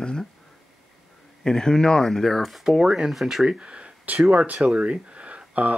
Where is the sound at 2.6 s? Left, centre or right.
Centre.